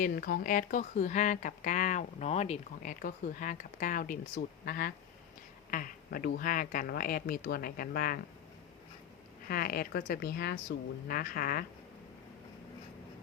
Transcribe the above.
ด่นของแอดก็คือ 5 กับ 9 เนาะเด่นของแอดก็คือ 5 กับ 9 เด่นสุดนะคะ อ่ะมาดู 5 กันว่าแอดมีตัวไหนกันบ้าง 5 แอดก็จะมี 50 นะคะ